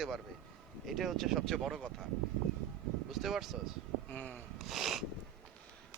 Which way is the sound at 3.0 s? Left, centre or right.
Centre.